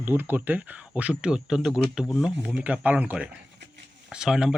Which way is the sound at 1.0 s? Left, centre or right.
Right.